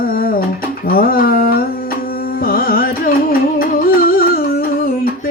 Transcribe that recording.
ആ. പാരം.